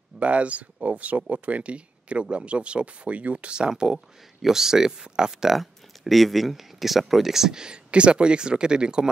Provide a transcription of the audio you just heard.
Bars of soap or 20 kilograms of soap for you to sample yourself after leaving Kisa Projects. Kisa Projects is located in